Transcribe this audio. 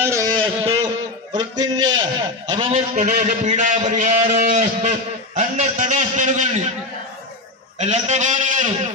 అస్తు మృత్యుంజయ అపమృత్యుదోష పీడా పరిహారో అస్తు. అందరు తదాస్తు అనుకోండి. లలిత గారు.